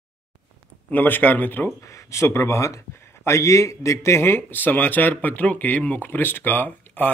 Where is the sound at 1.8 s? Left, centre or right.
Left.